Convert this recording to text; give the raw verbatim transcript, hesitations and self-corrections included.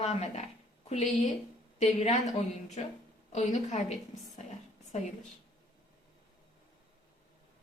Eder. Kuleyi deviren oyuncu oyunu kaybetmiş sayar, sayılır.